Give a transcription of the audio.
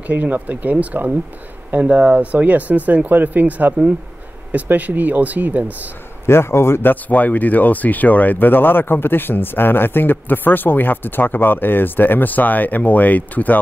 Occasion of the Gamescom. And so yeah, since then quite a few things happen, especially OC events. Yeah, that's why we do the OC show, right? But a lot of competitions, and I think the first one we have to talk about is the MSI MOA